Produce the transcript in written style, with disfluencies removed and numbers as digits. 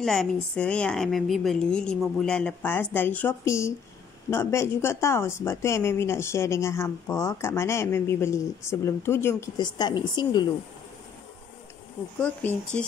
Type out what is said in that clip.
Inilah mixer yang MMB beli 5 bulan lepas dari Shopee. Not bad juga tau, sebab tu MMB nak share dengan hampa kat mana MMB beli. Sebelum tu, jom kita start mixing dulu. Pukul cream cheese.